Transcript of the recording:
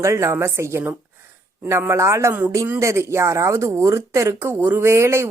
நாம செய்யணும். நம்மளால முடிந்தது யாராவது ஒருத்தருக்கு ஒருவேளை.